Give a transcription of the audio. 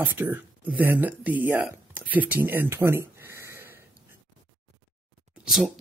Softer than the 15N20. So